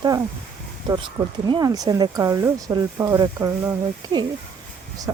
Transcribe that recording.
ಅಂತ ತೋರಿಸ್ಕೊಡ್ತೀನಿ. ಅಲಸಂದೆ ಕಾಳು, ಸ್ವಲ್ಪ ಅವರೆಕಾಳು ಹಾಕಿ.